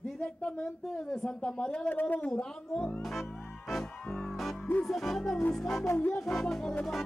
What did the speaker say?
Directamente desde Santa María del Oro, Durango. Dice que anda buscando vieja para que le